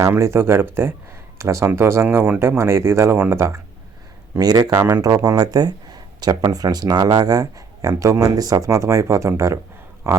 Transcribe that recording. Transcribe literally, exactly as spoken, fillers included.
ఫ్యామిలీతో గడిపితే ఇలా సంతోషంగా ఉంటే మన ఎదుగుదల ఉండదా? మీరే కామెంట్ రూపంలో అయితే చెప్పండి ఫ్రెండ్స్. నాలాగా ఎంతోమంది సతమతం అయిపోతుంటారు.